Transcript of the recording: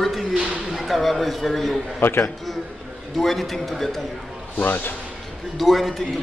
Everything in Nicaragua is very low. Okay. People do anything to get a living. Right. People do anything to